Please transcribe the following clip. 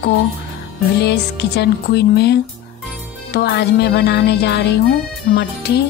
को village kitchen queen में। तो आज मैं बनाने जा रही हूँ मट्ठी।